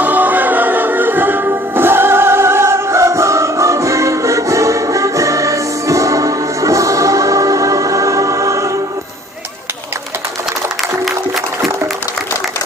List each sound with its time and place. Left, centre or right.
0.0 s music: right